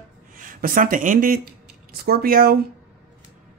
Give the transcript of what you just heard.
But something ended, Scorpio.